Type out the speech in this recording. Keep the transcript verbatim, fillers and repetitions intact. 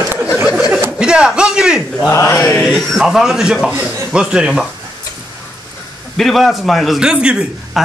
Bir daha kız gibi. Ay. Kafanızı şöyle bak. Gösteriyorum bak. Biri bağırsın bana kız gibi. Kız gibi.